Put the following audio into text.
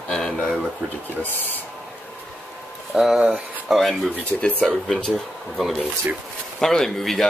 And I look ridiculous. Oh, and movie tickets that we've been to. We've only been to two. Not really a movie guy.